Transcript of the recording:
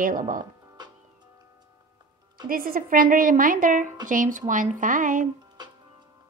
Available. This is a friendly reminder, James 1:5.